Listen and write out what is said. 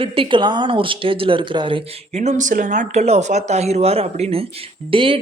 கிரிட்டிக்கலான ஒரு ஸ்டேஜில் இருக்கிறாரு, இன்னும் சில நாட்களில் வஃபாத் ஆகிடுவார் அப்படின்னு டே.